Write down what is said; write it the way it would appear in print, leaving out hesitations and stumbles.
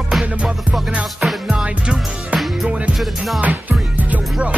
In the motherfucking house for the 9 deuce, going into the 9-3. Yo, bro.